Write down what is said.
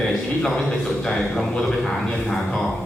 แต่ชีวิตเราไม่เคยสนใจ เรามัวแต่ไปหาเงินหาทอง